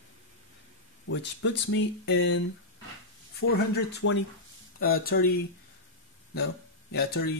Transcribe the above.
Which puts me in 420, 30, no, yeah, 30.